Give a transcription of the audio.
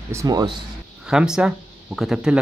اسمه أس 5، وكتبت لك.